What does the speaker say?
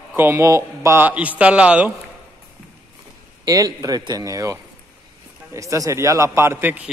Cómo va instalado el retenedor. Esta sería la parte